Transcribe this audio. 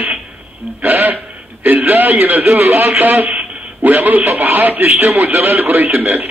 ها إزاي ينزلوا الالتراس ويعملوا صفحات يشتموا الزمالك ورئيس النادي.